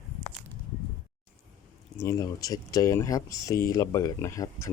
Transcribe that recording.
นี่เราเช็คเจอนะครับ ซีระเบิดนะครับ